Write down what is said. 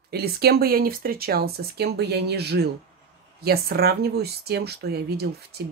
Или с кем бы я ни встречался, с кем бы я ни жил, я сравниваю с тем, что я видел в тебе.